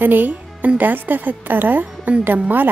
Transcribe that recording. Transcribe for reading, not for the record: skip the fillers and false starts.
እኔ እንዳልተፈጠረ እንደማላ።